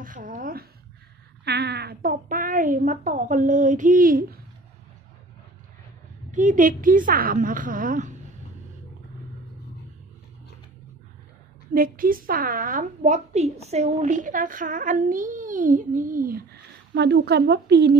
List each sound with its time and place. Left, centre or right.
0.0 s a woman's voice: right
6.3 s a woman's voice: right
11.7 s a woman's voice: right
16.9 s speech: right